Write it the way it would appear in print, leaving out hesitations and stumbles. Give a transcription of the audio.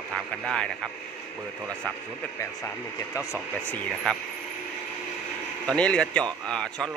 ถามกันได้นะครับ เบอร์โทรศัพท์ 0883179284 นะครับ ตอนนี้เหลือเจาะช้อน